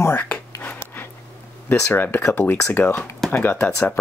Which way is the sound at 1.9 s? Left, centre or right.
Left.